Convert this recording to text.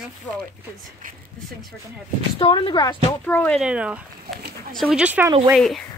I'm gonna throw it because this thing's freaking heavy. Just throw it in the grass. Don't throw it in a... So we just found a weight.